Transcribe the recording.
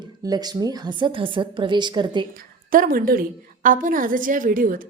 लक्ष्मी हसत हसत प्रवेश करते. तर मंडळी, आपण आजच्या व्हिडिओत.